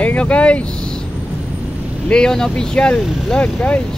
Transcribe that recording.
Thank you guys. Leon Official Vlog guys.